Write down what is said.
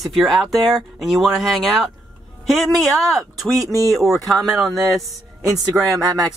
If you're out there and you want to hang out, hit me up. Tweet me or comment on this. Instagram @max.